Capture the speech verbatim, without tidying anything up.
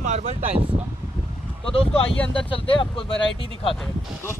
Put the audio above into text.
Marble tiles का। तो दोस्तों आइए अंदर चलते हैं, आपको वैरायटी दिखाते हैं। दोस्तों।